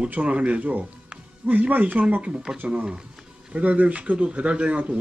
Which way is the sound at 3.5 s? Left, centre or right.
Right.